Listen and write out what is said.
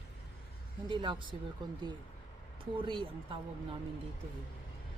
Hindi Lauxewer, kundi puri ang tawag namin dito eh.